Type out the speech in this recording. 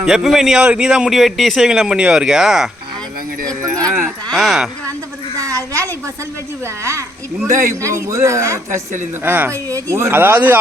எப்பயுமே நீ தான் முடி வெட்டி சேவிங்லாம் பண்ணி அவருக்கு? அதெல்லாம் கிடையாது. எப்பவுமே வெட்ட மாட்டேன். இங்க வந்த பிறகு தான் அது வேலைக்கு போக சொல்லி வெட்டி விடுவேன். இப்போ உண்டாகி போகும்போது தச்சு. அதாவது.